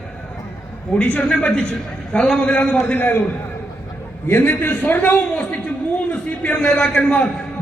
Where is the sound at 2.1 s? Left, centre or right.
Centre.